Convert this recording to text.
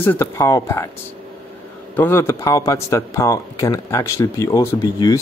This is the PowerPads. Those are the PowerPads that can actually also be used.